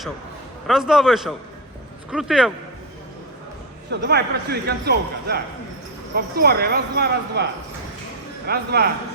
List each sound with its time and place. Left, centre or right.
0.7 s a man's voice: centre
4.0 s speech: right
8.4 s speech: right